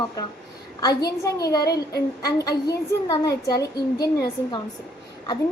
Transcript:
നോക്കണം. INC അംഗീകാരം, INC എന്താണെന്ന് വെച്ചാൽ Indian nursing council. അതിന്റെ.